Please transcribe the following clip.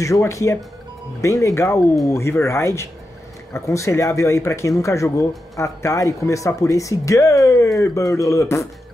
Esse jogo aqui é bem legal, o River Raid. Aconselhável aí pra quem nunca jogou Atari, começar por esse game.